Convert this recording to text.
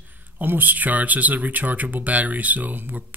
Almost charged. This is a rechargeable battery, so we're